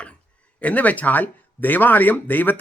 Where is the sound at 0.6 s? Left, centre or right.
Left.